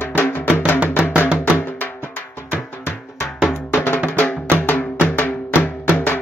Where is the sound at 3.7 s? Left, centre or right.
Left.